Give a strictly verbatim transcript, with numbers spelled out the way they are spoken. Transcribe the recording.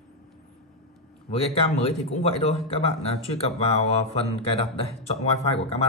Với cái cam mới thì cũng vậy thôi, các bạn truy cập vào phần cài đặt đây, chọn wifi của camera.